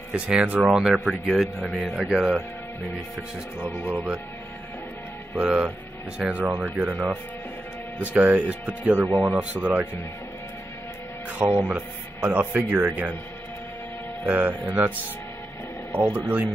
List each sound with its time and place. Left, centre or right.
0.1 s speech: centre
1.0 s speech: centre
5.4 s speech: centre
11.3 s speech: right
14.2 s speech: right
16.0 s speech: right